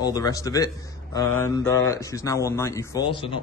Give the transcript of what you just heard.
All the rest of it. And she's now on 94, so not